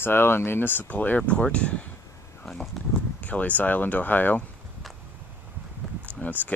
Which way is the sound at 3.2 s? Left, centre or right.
Left.